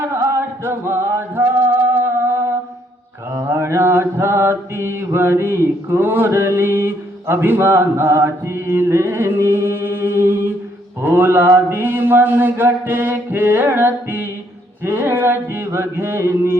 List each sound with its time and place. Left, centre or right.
0.0 s music: right
3.3 s mantra: right
14.8 s a sound: right